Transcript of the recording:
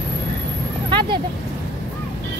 हाँ दे दे।